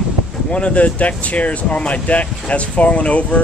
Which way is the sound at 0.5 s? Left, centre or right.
Left.